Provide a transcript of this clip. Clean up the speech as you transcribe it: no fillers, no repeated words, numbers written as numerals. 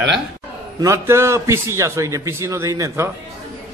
Not PC ja so ine, PC no de ine to.